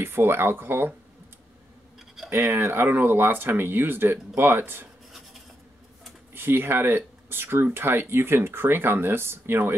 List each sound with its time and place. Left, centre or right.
0.0 s speech: right
2.3 s speech: right
6.3 s speech: right